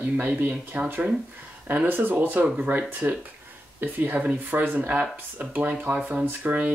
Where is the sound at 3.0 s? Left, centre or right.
Right.